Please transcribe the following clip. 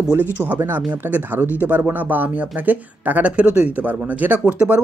বলে কিছু হবে না, আমি আপনাকে ধারও দিতে পারবো না বা আমি আপনাকে টাকাটা ফেরতও দিতে পারবো না। যেটা করতে পারবো।